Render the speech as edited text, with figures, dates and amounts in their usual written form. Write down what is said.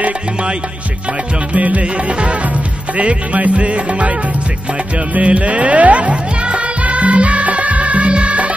Shake my chamele, shake my, shake my, shake my chamele.